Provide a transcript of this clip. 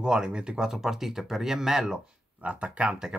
Gol in 24 partite per Iemmello, attaccante che